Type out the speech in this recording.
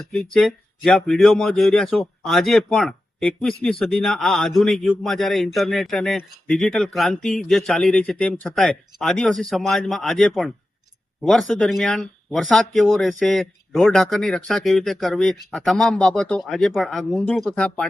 પ્રચલિત છે, જે આપ વિડીયોમાં જોઈ રહ્યા છો. આજે પણ 21મી સદીના આ આધુનિક યુગમાં જ્યારે ઇન્ટરનેટ અને ડિજિટલ ક્રાંતિ જે ચાલી રહી છે, તેમ છતાંય આદિવાસી સમાજમાં આજે પણ વર્ષ દરમિયાન વરસાદ કેવો રહેશે, ઢોર ઢાકરની રક્ષા કેવી રીતે કરવી, આ તમામ બાબતો આજે પણ આ ગુંદળુ પ્રથા.